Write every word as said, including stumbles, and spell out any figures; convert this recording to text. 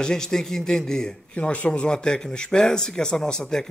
A gente tem que entender que nós somos uma tecnoespécie, que essa nossa tecnoespécie